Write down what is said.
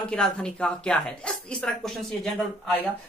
की राजधानी का क्या है? इस तरह का क्वेश्चन ये जनरल आएगा।